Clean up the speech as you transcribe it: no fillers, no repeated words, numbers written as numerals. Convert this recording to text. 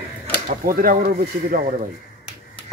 আর প্রতিটা গরুর বিচ্ছি দুটো করে ভাই।